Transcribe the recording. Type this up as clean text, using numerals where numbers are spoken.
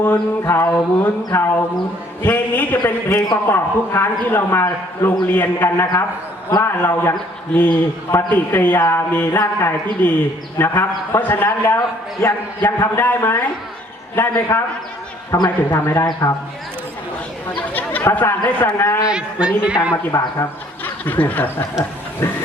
นเข่าหมุนเข่าหมุนเพลงนี้จะเป็นเพลงประกอบทุกครั้งที่เรามาโรงเรียนกันนะครับ ว่าเรายังมีปฏิกิริยามีร่างกายที่ดีนะครับ เพราะฉะนั้นแล้วยังทำได้ไหม ได้ไหมครับทำไมถึงทำไม่ได้ครับ ประสาทได้สั่งงานวันนี้มีตังค์มากี่บาทครับ